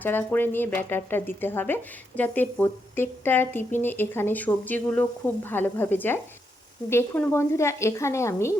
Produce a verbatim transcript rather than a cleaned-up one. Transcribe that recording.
করে নিয়ে ব্যাটারটা দিতে হবে, যাতে প্রত্যেকটা টিফিনে এখানে সবজিগুলো খুব ভালোভাবে যায়। দেখুন বন্ধুরা, এখানে আমি।